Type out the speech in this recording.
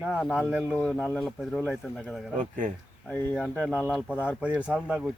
4 నెలలు, 4 నెలల 10 రోజులు అవుతుంది దగ్గర దగ్గర. ఓకే. అవి అంటే 4 4 16 17 సార్లు దాకా.